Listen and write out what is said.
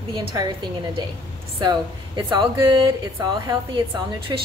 the entire thing in a day. So it's all good, it's all healthy, it's all nutritious.